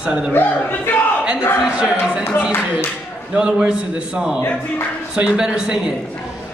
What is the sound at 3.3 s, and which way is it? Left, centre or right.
Speech, centre.